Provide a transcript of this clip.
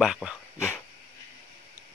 Bạc vào.